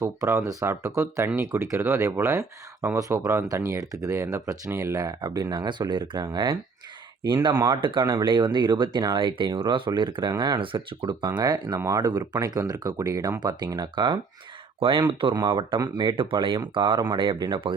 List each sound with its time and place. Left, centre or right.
0.6 s speech: right
7.5 s speech: right
7.8 s speech: right
8.2 s speech: right
11.3 s speech: right
11.9 s speech: right
12.1 s speech: right
14.8 s speech: right
15.4 s speech: right
17.2 s speech: right